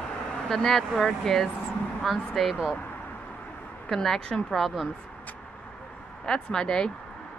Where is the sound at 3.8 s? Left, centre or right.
Centre.